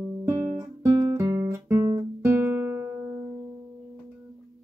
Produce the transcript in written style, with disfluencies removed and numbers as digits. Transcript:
(no speech)